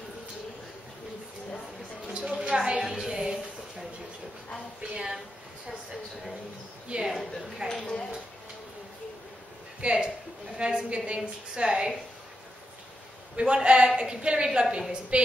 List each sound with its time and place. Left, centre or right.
2.1 s a sound: centre
2.8 s music: centre
4.8 s a sound: centre
6.9 s a woman's voice: right
7.6 s speech: centre
9.8 s a woman's voice: centre
13.4 s a woman's voice: centre